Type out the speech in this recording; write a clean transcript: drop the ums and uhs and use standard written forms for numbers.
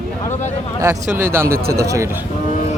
41 দাম দিচ্ছে দর্শক এটা।